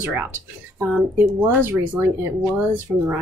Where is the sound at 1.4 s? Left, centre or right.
Right.